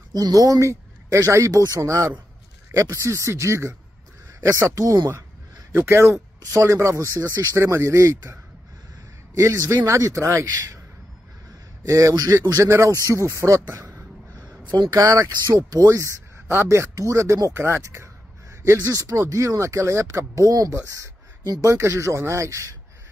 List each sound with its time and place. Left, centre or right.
0.1 s speech: right
5.7 s speech: right
9.4 s speech: right
11.8 s speech: right
14.7 s speech: right
15.0 s speech: right